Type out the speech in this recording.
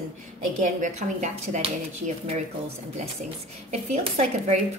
Again, we're coming back to that energy of miracles and blessings. It feels like a very